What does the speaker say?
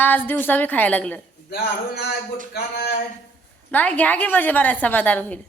आज दिवसा बी खायला लागलं. दारू नाही, गुटखा नाही. नाही, घ्या की, म्हणजे बऱ्याच समाधान होईल.